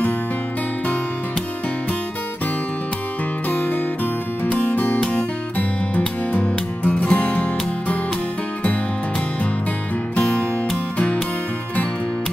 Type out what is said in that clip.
(no speech)